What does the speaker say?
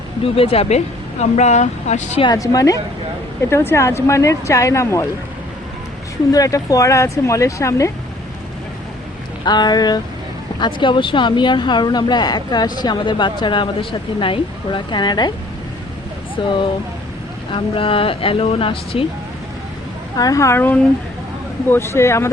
ডুবে যাবে। আমরা আসছি আজমানে। এটা হচ্ছে আজমানের চায়না মল। সুন্দর একটা ফোয়ারা আছে মলের সামনে। আর আজকে অবশ্য আমি আর হারুন আমরা একা আসছি, আমাদের বাচ্চারা আমাদের সাথে নাই, ওরা কানাডায়। সো আমরা অ্যালোন আসছি। আর হারুন বসে আমাদের।